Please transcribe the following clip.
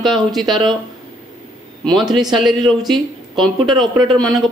ହେଉଛି ତାର monthly salary ରହୁଛି। କମ୍ପ୍ୟୁଟର ଅପରେଟରମାନଙ୍କ।